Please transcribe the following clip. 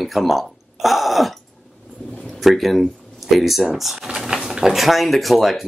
Come on. Ah! Freaking 80 cents. I kind of collect